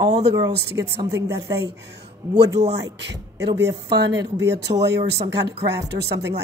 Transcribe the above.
All the girls to get something that they would like. It'll be a fun, it'll be a toy or some kind of craft or something like.